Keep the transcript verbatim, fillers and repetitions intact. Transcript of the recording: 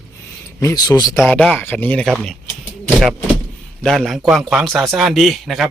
มิซูสตาด้าคันนี้นะครับนี่ นะครับ ด้านหลังกว้างขวางสะอาดสะอ้านดีนะครับ